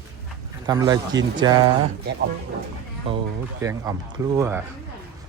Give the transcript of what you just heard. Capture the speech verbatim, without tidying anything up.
ทำอะไรกินจ้า แกงอ่อม โอ้แกงอ่อมคลั่ว